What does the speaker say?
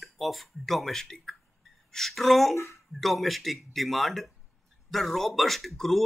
of domestic. Strong domestic demand, the robust growth.